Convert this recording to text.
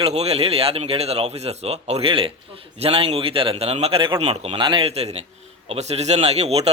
ಹೋಗಿ ಅಲ್ಲಿ ಹೇಳಿ, ಯಾರು ನಿಮ್ಗೆ ಹೇಳಿದಾರೆ ಆಫೀಸರ್ಸು ಅವ್ರಿಗೆ ಹೇಳಿ, ಜನ ಹಿಂಗೆ ಹೋಗಿದ್ದಾರೆ ಅಂತ. ನನ್ನ ಮಗ ರೆಕಾರ್ಡ್ ಮಾಡ್ಕೊಂಬ. ನಾನೇ ಹೇಳ್ತಾ ಇದ್ದೀನಿ, ಒಬ್ಬ ಸಿಟಿಸನ್ ಆಗಿ, ವೋಟರ್.